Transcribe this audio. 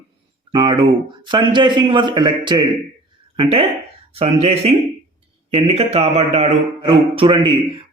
నాడు. Sanjay Singh was elected అంటే సంజయ్ సింగ్ ఎన్నిక కాబడ్డాడు. చూడండి.